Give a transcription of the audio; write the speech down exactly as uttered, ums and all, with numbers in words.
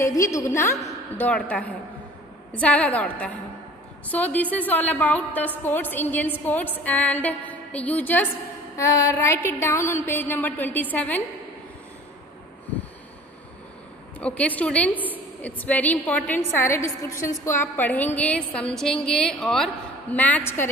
भी दुगना दौड़ता है, ज़्यादा दौड़ता है। So this is all about the sports, Indian sports, and you just write it down on page number twenty seven. Okay students, it's very important. सारे descriptions को आप पढ़ेंगे, समझेंगे और मैच करेंगे।